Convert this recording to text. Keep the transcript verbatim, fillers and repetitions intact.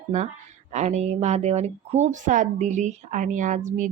ना. आणि महादेवाने खूप साथ दिली आणि आज मी.